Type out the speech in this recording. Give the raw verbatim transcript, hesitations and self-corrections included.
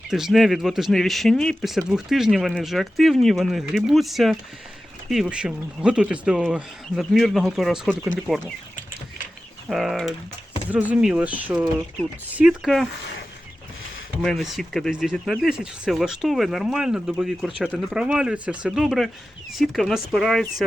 Тижневі, двотижневі ще ні. Після двох тижнів вони вже активні, вони грібуться. І, в общем, готуйтесь до надмірного перерозходу комбікорму. Е, Зрозуміло, що тут сітка. У мене сітка десь десять на десять, все влаштовує, нормально, добові курчата не провалюються, все добре. Сітка в нас спирається.